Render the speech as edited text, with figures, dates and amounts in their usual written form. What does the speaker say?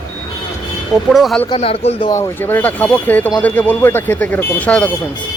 ওপরেও হালকা নারকোল দেওয়া হয়েছে। এবার এটা খাবো, খেয়ে তোমাদেরকে বলবো এটা খেতে কীরকম। সাথে থাকো ফ্রেন্ডস।